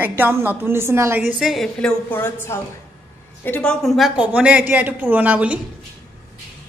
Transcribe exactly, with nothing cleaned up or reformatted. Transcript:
একদম নতুন নিচিনা লাগিছে। এইফালে ওপৰত চাওক, এইটো বাৰু কোনোবাই ক'বনে এতিয়া এইটো পুৰণা বুলি?